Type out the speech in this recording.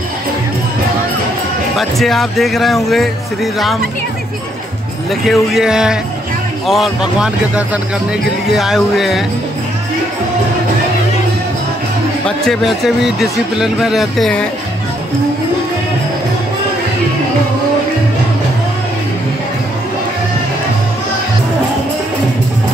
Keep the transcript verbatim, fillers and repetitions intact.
बच्चे आप देख रहे होंगे श्री राम लिखे हुए हैं और भगवान के दर्शन करने के लिए आए हुए हैं। बच्चे वैसे भी डिसिप्लिन में रहते हैं।